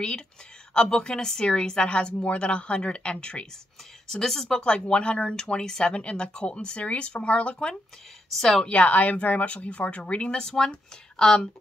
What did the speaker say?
Read a book in a series that has more than 100 entries. So this is book like 127 in the Coltin series from Harlequin. So yeah, I am very much looking forward to reading this one.